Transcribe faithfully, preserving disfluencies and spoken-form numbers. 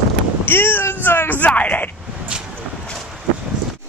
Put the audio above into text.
I'm so excited!